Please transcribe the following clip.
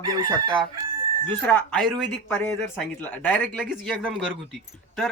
देऊ शकता. दुसरा आयुर्वेदिक पर्याय जर सांगितला डायरेक्ट लगेच एकदम घरगुती तर.